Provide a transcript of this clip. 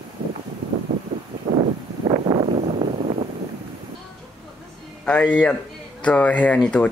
はい、やっと部屋に到